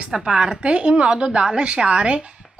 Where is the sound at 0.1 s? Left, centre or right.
Centre.